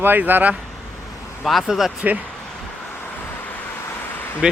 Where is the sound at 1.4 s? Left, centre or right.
Centre.